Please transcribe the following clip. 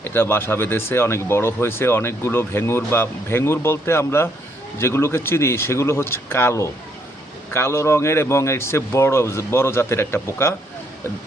এটা বাসা বেঁধেছে, অনেক বড় হয়েছে, অনেকগুলো ভেঙুর বা ভেঙুর বলতে আমরা যেগুলোকে চিনি সেগুলো হচ্ছে কালো কালো রঙের এবং এর চেয়ে বড় বড় জাতের একটা পোকা।